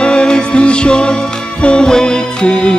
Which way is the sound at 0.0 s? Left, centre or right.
Left.